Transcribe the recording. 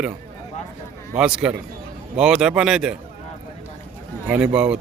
భాస్కర్. బాగోతా పని అయితే? పని బాగోతుంది.